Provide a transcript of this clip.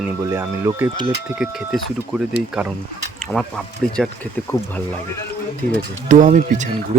বলে আমি লোকের প্লেট থেকে খেতে শুরু করে দিই, কারণ আমার পাপড়ি চাট খেতে খুব ভালো লাগে, ঠিক আছে। তো আমি পিছন ঘুরে।